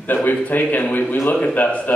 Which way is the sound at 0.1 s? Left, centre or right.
Left.